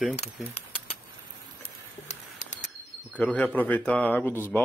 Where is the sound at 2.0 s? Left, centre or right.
Left.